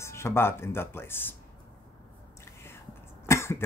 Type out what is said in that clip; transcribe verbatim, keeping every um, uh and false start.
Shabbat in that place.